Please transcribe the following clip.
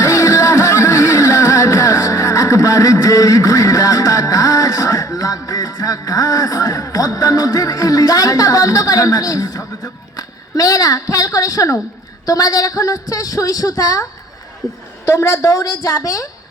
একবার যেই ঘুইরা তাকাস লাগে ঝাকাস, পদ্মা নদীর ইলিশ। গানটা বন্ধ করেন প্লিজ। মেয়েরা খেয়াল করে শোনো, তোমাদের এখন হচ্ছে সুই সুতা, তোমরা দৌড়ে যাবে।